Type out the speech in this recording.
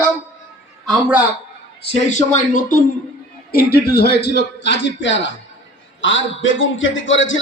আমরা সেই সময় নতুন ইন্ট্রোডিউস হয়েছিল কাজী পেয়ারা আর বেগুন খেতি করেছিলাম।